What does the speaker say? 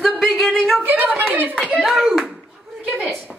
The beginning of filming! Give it to me, give it to me, give it to me. No! Why would I give it?